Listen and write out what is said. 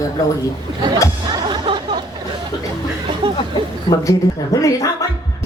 โลหิต มันไม่ใช่เรื่อง มึงหลีกทางไป